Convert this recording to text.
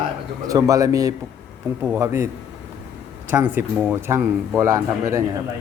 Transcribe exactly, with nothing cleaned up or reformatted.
ชมบารมีหลวงปู่ครับนี่ ช่างสิบหมู่ช่างโบราณทำไว้ได้ไงครับ